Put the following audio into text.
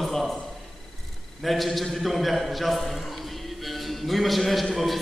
Слански. Не, че чертите му бяха ужасни, но имаше нещо в